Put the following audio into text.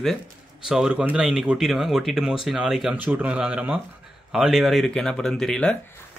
So அவருக்கு வந்து நான் இன்றைக்கி ஒட்டிடுவேன். ஒட்டிட்டு மோஸ்ட்லி நாளைக்கு அமுச்சு விட்ருவேன் சாயந்தரமாக. ஹாலிடே வேறு இருக்குது, என்ன பண்ணுறதுன்னு தெரியல.